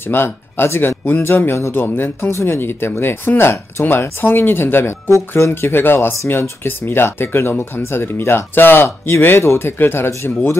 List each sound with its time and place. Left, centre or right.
0.1 s speech: left
5.5 s speech: left
8.8 s speech: left